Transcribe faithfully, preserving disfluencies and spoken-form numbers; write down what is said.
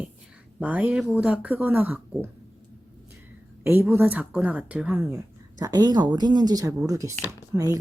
마일보다 크거나 같고 A보다 작거나 같을 확률. 자, A가 어디 있는지 잘 모르겠어. 그럼 A가